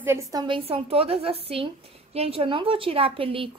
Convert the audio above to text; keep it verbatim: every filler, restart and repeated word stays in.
Eles também são todas assim. Gente, eu não vou tirar a película.